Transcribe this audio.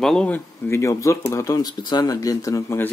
Рыболовы. Видеообзор подготовлен специально для интернет-магазина.